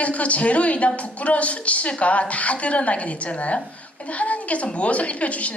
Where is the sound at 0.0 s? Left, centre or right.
Left.